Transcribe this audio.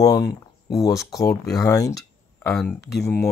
One who was caught behind and giving more.